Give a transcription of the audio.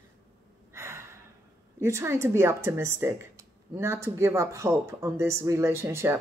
You're trying to be optimistic, not to give up hope on this relationship.